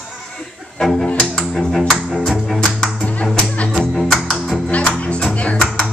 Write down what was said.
I was actually there.